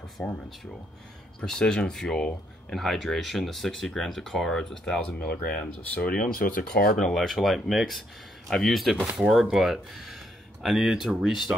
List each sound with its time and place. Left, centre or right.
0.2 s speech: left
1.4 s speech: centre
2.7 s speech: centre
7.2 s speech: centre